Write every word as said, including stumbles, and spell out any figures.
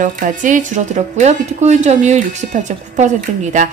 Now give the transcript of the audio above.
까지 줄어들었고요. 비트코인 점유율 육십팔 점 구 퍼센트입니다.